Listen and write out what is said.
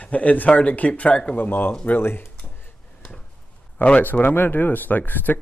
It's hard to keep track of them all, really. All right, so what I'm going to do is like stick